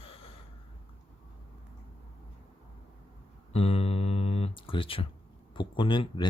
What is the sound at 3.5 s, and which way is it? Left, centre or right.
Speech, left.